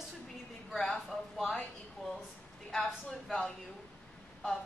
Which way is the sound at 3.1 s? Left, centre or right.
Centre.